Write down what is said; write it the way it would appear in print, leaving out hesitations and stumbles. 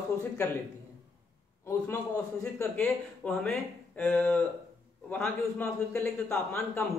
अवशोषित कर लेती है। ऊष्मा को अवशोषित करके वो हमें वहाँ की ऊष्मा अवशोषित कर लेती तो तापमान कम।